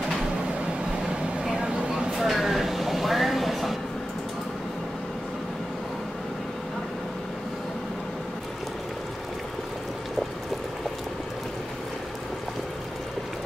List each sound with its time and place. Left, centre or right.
1.0 s vehicle: centre
2.1 s train: centre